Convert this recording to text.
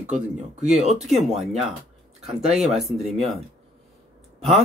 있거든요. 그게 어떻게 모았냐? 간단하게 말씀드리면 방학